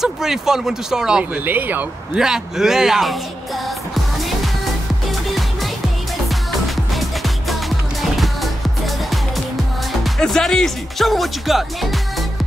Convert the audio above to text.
A pretty fun one to start off with. Layout? Yeah, layout. It's that easy. Show me what you got.